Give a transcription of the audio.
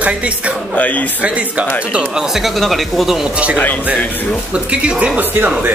変えていいですか？あ、いいっす。変えていいですか？はい。ちょっとせっかくなんかレコードを持ってきてくれたので、はい、いいっすよ。まあ、結局全部好きなので。